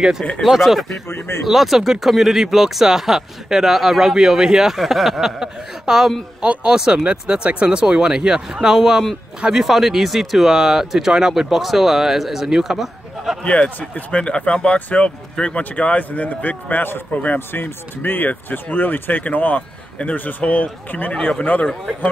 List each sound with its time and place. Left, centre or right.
0.4 s speech: centre
1.0 s speech: left
1.5 s speech: centre
5.4 s speech: centre
12.7 s a sound: centre
13.4 s speech: left
14.1 s speech: left
17.5 s speech: left
19.2 s speech: left
21.1 s speech: left